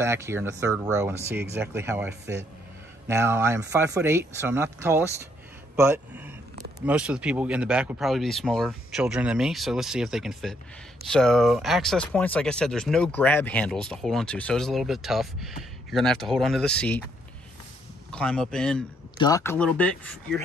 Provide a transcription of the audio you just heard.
Back here in the third row and see exactly how I fit. Now I am 5'8", so I'm not the tallest, but most of the people in the back would probably be smaller children than me. So let's see if they can fit. So access points, like I said, there's no grab handles to hold on to, so it's a little bit tough. You're gonna have to hold onto the seat, climb up in, duck a little bit. Your